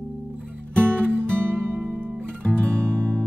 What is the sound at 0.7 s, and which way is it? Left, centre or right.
Music, right.